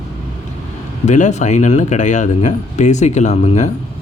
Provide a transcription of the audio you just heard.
விலை ஃபைனல்னு கிடையாதுங்க, பேசிக்கலாமுங்க.